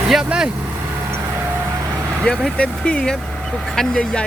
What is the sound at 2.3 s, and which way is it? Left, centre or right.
Speech, left.